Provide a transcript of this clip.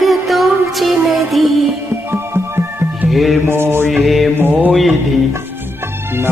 తోచినది. ఏమో ఏమో ఇది.